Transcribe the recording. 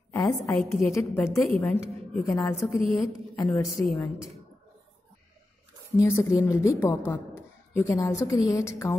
As I created birthday event, you can also create anniversary event. New screen will be pop up. You can also create count.